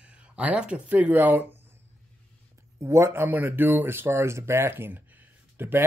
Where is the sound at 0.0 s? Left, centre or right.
Centre; by 1.6 s right.